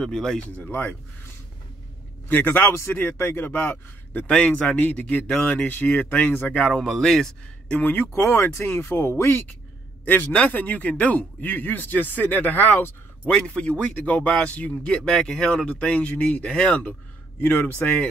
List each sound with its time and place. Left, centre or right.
0.0 s speech: centre
0.6 s a man's voice: left
2.7 s a man's voice: left; by 6.6 s centre
6.6 s speech: centre
7.7 s a man's voice: left
8.1 s a man's voice: left
13.3 s speech: centre
15.0 s speech: centre
17.4 s a man's voice: left